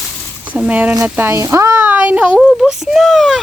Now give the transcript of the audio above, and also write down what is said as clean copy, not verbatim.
So, meron na tayo. Ay, naubos na!